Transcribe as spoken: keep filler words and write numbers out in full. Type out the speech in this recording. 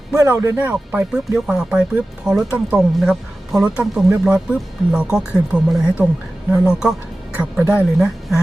เมื่อเราเดินหน้าออกไปปุ๊บเลี้ยวขวาออกไปปุ๊บพอรถตั้งตรงนะครับ พอรถตั้งตรงเรียบร้อยปุ๊บเราก็คืนพวงมาลัยให้ตรงแล้วเราก็ขับไปได้เลยนะ